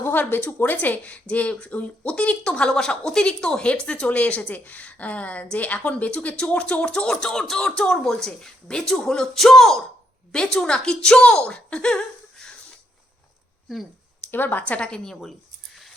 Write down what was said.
ব্যবহার বেচু করেছে যে ওই অতিরিক্ত ভালোবাসা, অতিরিক্ত হেটসে চলে এসেছে, যে এখন বেচুকে চোর চোর চোর চোর চোর চোর বলছে। বেচু হলো চোর, বেচু নাকি চোর। এবার বাচ্চাটাকে নিয়ে বলি।